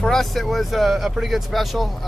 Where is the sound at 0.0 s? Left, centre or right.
Centre.